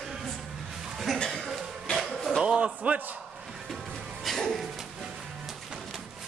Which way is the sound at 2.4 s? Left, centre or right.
Right.